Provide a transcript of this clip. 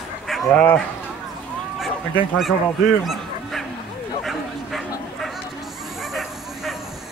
Ja, ik denk hij gaat wel duur.